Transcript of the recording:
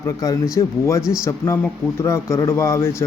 પ્રકારની છે. ભુવાજી, સપનામાં કૂતરા કરડવા આવે છે.